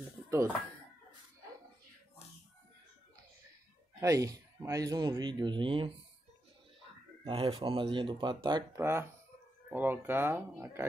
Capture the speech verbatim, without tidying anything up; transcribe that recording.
Todo. Aí, mais um videozinho da reformazinha do pataco para colocar a caixa.